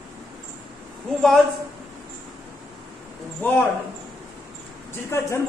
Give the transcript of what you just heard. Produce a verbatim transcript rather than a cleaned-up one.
Who was born, जिनका जन्म।